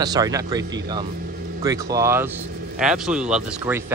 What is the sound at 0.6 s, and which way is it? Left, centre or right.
Speech, right.